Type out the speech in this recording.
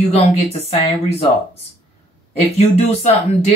You're going to get the same results. If you do something